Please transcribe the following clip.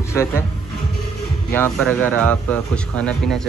खूबसूरत है। यहाँ पर अगर आप कुछ खाना पीना।